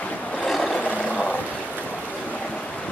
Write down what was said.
(no speech)